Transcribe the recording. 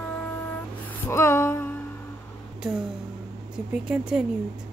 To be continued.